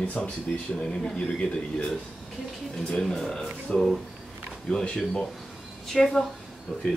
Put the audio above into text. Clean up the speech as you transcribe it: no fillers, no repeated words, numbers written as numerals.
Some sedation and then we irrigate the ears. Okay. And then, so you want to shave more? Shave lor. Okay.